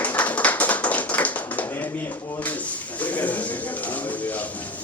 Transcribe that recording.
அந்த நேர்மையை எப்போதும். இருக்காது, இருக்காது.